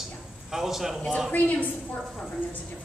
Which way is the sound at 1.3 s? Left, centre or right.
Left.